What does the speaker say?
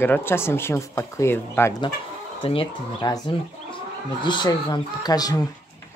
Czasem się wpakuje w bagno, to nie tym razem, bo dzisiaj wam pokażę.